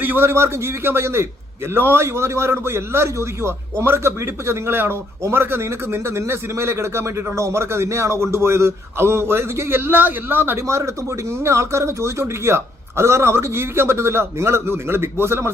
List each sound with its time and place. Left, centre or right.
0.0 s a man's voice: right